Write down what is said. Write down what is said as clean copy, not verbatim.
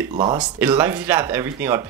lost. It allows you to have everything on